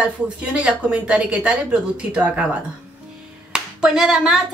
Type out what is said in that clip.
Funciona, ya os comentaré qué tal el productito acabado. Pues nada más.